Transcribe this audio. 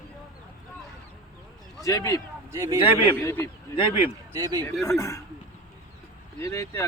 జై భీమ్. జై భీమ్. జై భీమ్. జై భీమ్. జై భీమ్. ఏదైతే